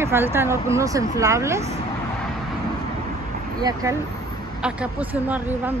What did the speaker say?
Faltan unos inflables. Y acá puse uno arriba.